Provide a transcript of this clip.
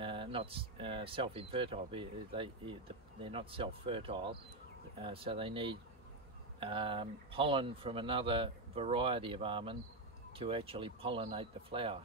Not self-infertile, they're not self-fertile, so they need pollen from another variety of almond to actually pollinate the flower.